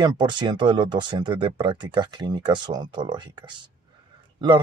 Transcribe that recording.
100% de los docentes de prácticas clínicas odontológicas. La